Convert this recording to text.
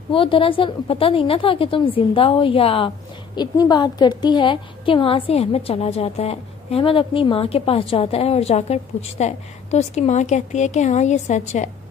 वो दरअसल पता नहीं ना था कि तुम जिंदा हो या। इतनी बात करती है कि वहाँ से अहमद चला जाता है। अहमद अपनी माँ के पास जाता है और जाकर पूछता है तो उसकी माँ कहती है कि हाँ ये सच है।